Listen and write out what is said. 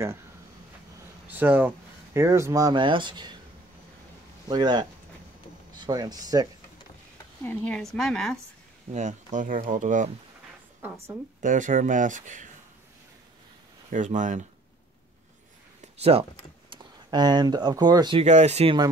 Okay. So, here's my mask. Look at that. It's fucking sick. And here's my mask. Yeah, let her hold it up. Awesome. There's her mask. Here's mine. So, and of course you guys seen my